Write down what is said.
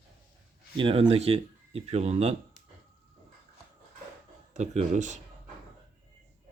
Yine öndeki ip yolundan takıyoruz.